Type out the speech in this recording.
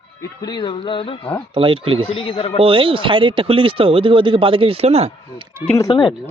ইট খুলে গেছে, বুঝলা? হ্যাঁ। তলা ইট খুলে গেছে। খুলে গেছে। ও, এই সাইডে ইটটা খুলে গেছে তো, ওইদিকে বাদিকে ছিল না, তিনটে ছিল না ইট?